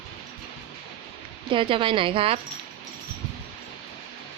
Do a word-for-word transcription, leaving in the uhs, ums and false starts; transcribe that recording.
เดี๋ยวจะไปไหนครับ